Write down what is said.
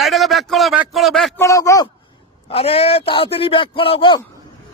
গাড়িটাকে ব্যাক করো, ব্যাক করো, ব্যাক করো গো। আরে তাড়াতাড়ি ব্যাক করো গো।